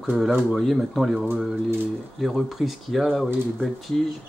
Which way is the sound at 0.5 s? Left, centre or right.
Centre.